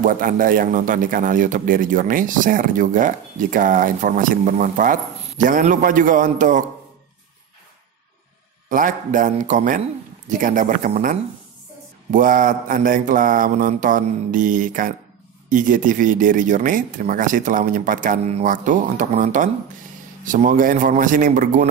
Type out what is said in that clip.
Buat Anda yang nonton di kanal YouTube Dairy Journey, share juga jika informasi ini bermanfaat. Jangan lupa juga untuk like dan komen jika Anda berkenan. Buat Anda yang telah menonton di IGTV Dairy Journey, terima kasih telah menyempatkan waktu untuk menonton. Semoga informasi ini berguna.